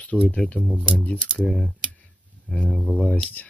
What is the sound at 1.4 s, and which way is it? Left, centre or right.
Speech, centre.